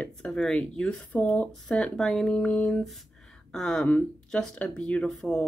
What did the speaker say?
It's a very youthful scent by any means. Just a beautiful